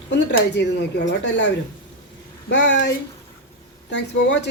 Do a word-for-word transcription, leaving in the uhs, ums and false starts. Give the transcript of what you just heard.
ഒന്ന് ട്രൈ ചെയ്ത് നോക്കിയോളൂ കേട്ടോ എല്ലാവരും. Bye, thanks for watching.